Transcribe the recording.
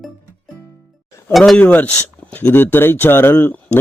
Hello viewers, இது திரைச்சாரல்.